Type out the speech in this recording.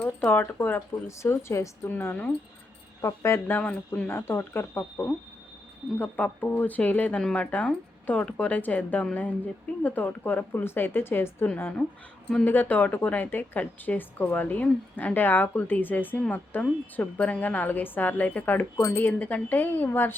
తోటకూర పులుసు చేస్తున్నాను. పప్పు వేద్దాం అనుకున్నా, తోటకూర పప్పు. ఇంకా పప్పు చేయలేదనమాట, తోటకూర చేద్దాంలే అని చెప్పి ఇంకా తోటకూర పులుసు అయితే చేస్తున్నాను. ముందుగా తోటకూర అయితే కట్ చేసుకోవాలి. అంటే ఆకులు తీసేసి మొత్తం శుభ్రంగా 4-5 సార్లు అయితే కడుక్కోండి. ఎందుకంటే